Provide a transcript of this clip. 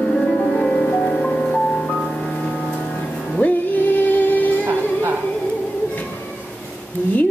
With you.